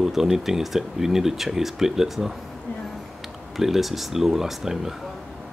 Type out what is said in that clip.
The only thing is that we need to check his platelets now. Yeah. Platelets is low last time.